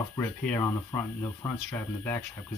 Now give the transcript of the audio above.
Grip here on the front strap and the back strap, because